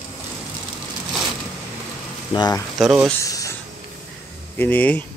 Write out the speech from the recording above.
Nah, terus ini.